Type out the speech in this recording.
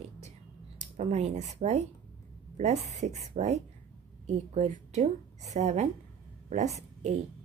8. അപ്പോൾ minus y plus 6y equal to 7 plus 8.